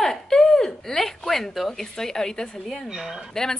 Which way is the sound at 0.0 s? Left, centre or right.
Centre.